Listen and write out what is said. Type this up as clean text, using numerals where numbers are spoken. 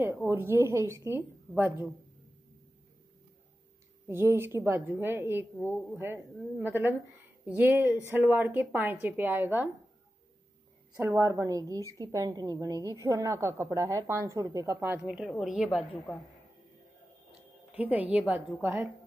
और ये है इसकी बाजू, ये इसकी बाजू है, एक वो है, मतलब ये सलवार के पांचे पे आएगा, सलवार बनेगी इसकी, पैंट नहीं बनेगी। फ्योना का कपड़ा है, 500 रुपये का 5 मीटर। और ये बाजू का, ठीक है, ये बाजू का है।